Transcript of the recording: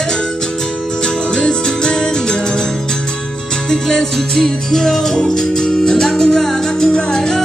Listermania. Think less but see it grow. Like a ride, like a ride.